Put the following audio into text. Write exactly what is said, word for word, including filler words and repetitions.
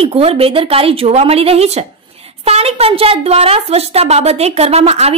ઘોર બેદરકારી જોવા મળી રહી છે. સ્થાનિક પંચાયત દ્વારા સ્વચ્છતા બાબતે કરવામાં આવી.